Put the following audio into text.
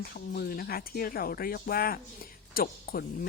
ทำมือนะคะที่เราเรียกว่า จกขน